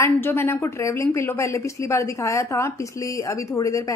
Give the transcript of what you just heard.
And जो मैंने आपको ट्रेवलिंग पिलो पहले पिछली बार दिखाया था, पिछली अभी थोड़ी देर पहले।